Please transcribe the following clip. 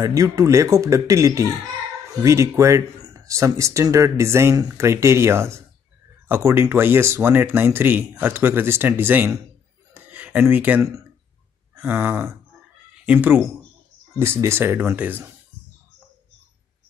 Due to lack of ductility, we required some standard design criteria according to IS 1893 earthquake resistant design, and we can improve this disadvantage.